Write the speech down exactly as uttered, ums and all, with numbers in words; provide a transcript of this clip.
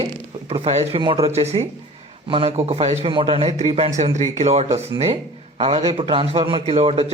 ఇప్పుడు five HP motor వచ్చేసి మనకు ఒక five HP motor అనేది three point seven three kilowatt వస్తుంది. అలాగే ఇప్పుడు ట్రాన్స్ఫార్మర్ కిలోవాట్ వచ్చేసి.